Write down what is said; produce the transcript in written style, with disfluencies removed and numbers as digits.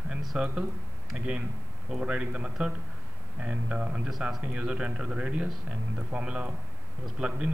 And circle, again overriding the method, and I'm just asking user to enter the radius, and the formula was plugged in.